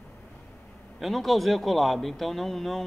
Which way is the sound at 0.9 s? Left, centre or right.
Centre.